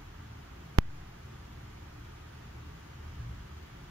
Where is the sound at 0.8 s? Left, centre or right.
Right.